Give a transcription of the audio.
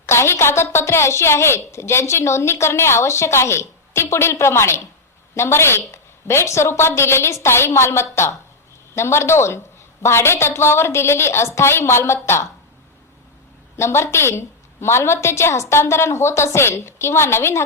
काही कागदपत्रे अशी आहेत ज्यांची नोंदणी करणे आवश्यक आहे, ती पुढील प्रमाणे. नंबर 1, भेट स्वरूपात दिलेली स्थायी मालमत्ता. नंबर 2, भाडे तत्वावर दिलेली अस्थायी मालमत्ता. नंबर 3, मालमत्तेचे हस्तांतरण होत असेल किंवा नवीन.